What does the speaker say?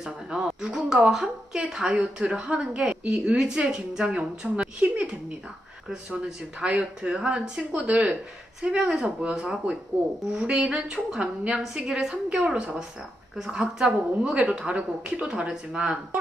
잖아요. 누군가와 함께 다이어트를 하는 게 이 의지에 굉장히 엄청난 힘이 됩니다. 그래서 저는 지금 다이어트 하는 친구들 3명이서 모여서 하고 있고, 우리는 총 감량 시기를 3개월로 잡았어요. 그래서 각자 뭐 몸무게도 다르고 키도 다르지만.